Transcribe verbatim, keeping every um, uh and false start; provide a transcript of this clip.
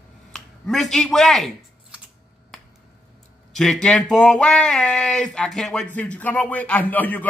Miss Eat With A. Chicken four ways. I can't wait to see what you come up with. I know you're going.